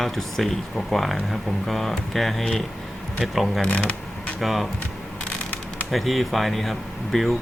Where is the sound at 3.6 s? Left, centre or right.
Left.